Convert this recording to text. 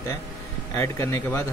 हैं। ऐड करने के बाद।